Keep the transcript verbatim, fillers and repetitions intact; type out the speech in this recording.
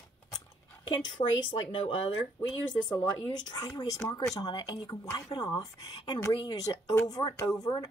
Can trace like no other. We use this a lot. Use dry erase markers on it, and you can wipe it off and reuse it over and over and